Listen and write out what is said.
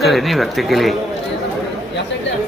यांनी व्यक्त केले.